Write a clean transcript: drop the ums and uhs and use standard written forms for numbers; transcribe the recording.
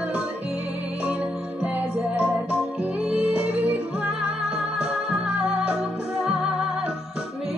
Én ezer évig várok rád.